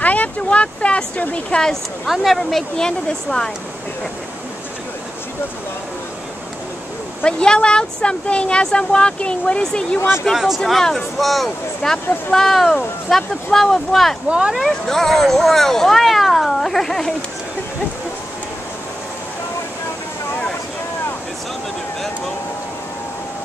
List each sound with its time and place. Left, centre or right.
0.0 s speech: left
2.0 s speech: centre
7.2 s speech: centre
9.9 s speech: left
10.6 s speech: centre